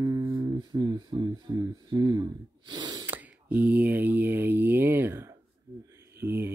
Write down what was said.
Yeah.